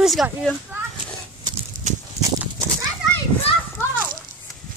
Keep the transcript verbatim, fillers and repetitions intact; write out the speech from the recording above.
Almost got you. That's how you block balls.